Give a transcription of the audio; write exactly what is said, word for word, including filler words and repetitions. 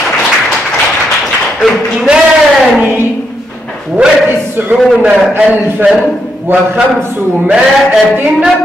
اثنان وتسعون ألفا وخمسمائة.